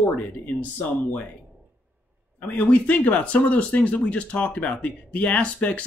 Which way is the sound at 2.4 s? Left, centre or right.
Left.